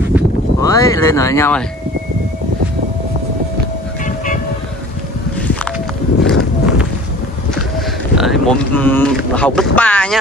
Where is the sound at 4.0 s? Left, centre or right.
Left.